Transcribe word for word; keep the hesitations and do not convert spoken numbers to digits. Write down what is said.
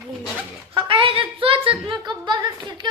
हो का ह्याच्यात चोचत नको बघा की.